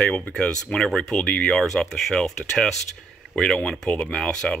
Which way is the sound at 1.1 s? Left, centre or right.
Centre.